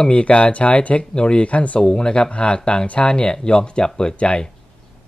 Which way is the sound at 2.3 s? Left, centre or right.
Left.